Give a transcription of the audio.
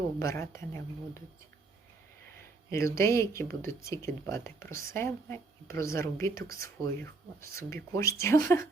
Обирати не будуть. Людей, які будуть тільки дбати про себе і про заробіток своїх собі коштів.